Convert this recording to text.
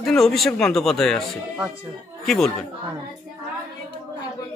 দিন অভিষেক বন্দ্যোপাধ্যায় আসছে। আচ্ছা, কি বলবেন? হ্যাঁ।